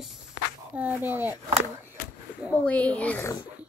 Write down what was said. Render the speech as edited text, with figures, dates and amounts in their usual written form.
Boy.